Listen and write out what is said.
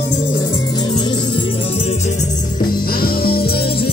Nie myśli o życie, mało leży.